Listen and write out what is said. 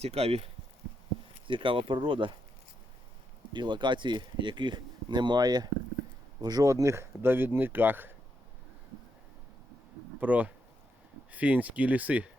Цікава природа і локації, яких немає в жодних довідниках про фінські ліси.